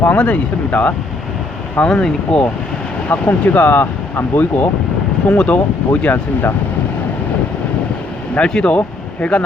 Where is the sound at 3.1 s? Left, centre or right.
Left.